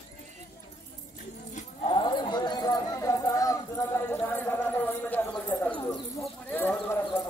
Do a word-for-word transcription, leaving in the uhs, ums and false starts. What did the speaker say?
और ये का काम सुना करे धान काटा तो वहीं में जाकर बैठा था लोग। बहुत बड़ा।